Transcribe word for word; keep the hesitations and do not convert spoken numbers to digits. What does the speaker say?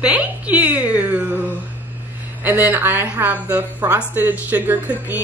Thank you. And then I have the frosted sugar cookie.